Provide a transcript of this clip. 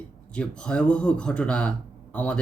যে ভয়াবহ ঘটনা আমাদের।